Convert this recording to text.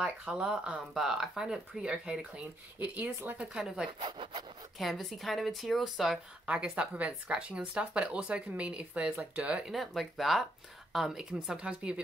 Light color, but I find it pretty okay to clean. It is like a kind of like canvasy kind of material, so I guess that prevents scratching and stuff, but it also can mean if there's like dirt in it like that, it can sometimes be a bit